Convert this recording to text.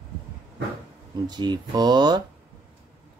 G for.